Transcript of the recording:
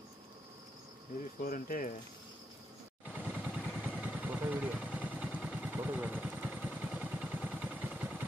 AV4 అంటే photo video, photo.